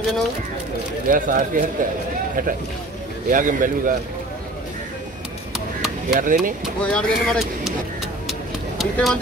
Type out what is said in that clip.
2460. එයාගෙන් බැලුව ගන්න. එයාට දෙන්නේ? ඔව්, එයාට දෙන්න මට. අනිත් එක මං.